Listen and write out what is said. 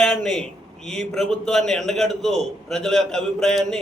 ఈ ప్రభుత్వాన్ని ఎండగడుతూ ప్రజల యొక్క అభిప్రాయాన్ని.